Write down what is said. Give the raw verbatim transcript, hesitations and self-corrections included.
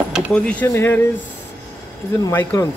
Deposition here is, is in microns.